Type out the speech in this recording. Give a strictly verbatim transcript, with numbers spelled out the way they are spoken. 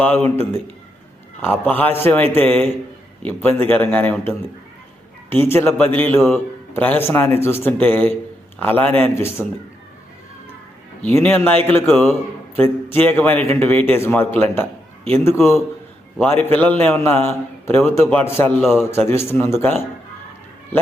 బాగుంటుంది. అపహాస్యం అయితే ఇబ్బందికరంగానే ఉంటుంది. టీచర్ల బదిలీలు ప్రహసనాన్ని చూస్తుంటే అలానే అనిపిస్తుంది. యూనియన్ నాయకులకు ప్రత్యేకమైనటువంటి వెయిటేజ్ మార్కులంట. ఎందుకు? వారి పిల్లల్ని ఏమన్నా ప్రభుత్వ పాఠశాలలో చదివిస్తున్నందుక?